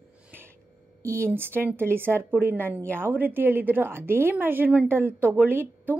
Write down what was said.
ಈ ಇನ್ಸ್ಟೆಂಟ್ ತಿಳಿಸಾರು ಪುಡಿ ನಾನು ಯಾವ ರೀತಿ ಹೇಳಿದ್ರೋ ಅದೇ ಮೆಷರ್ಮೆಂಟಲ್ಲಿ ತೊಗೊಳ್ಳಿ.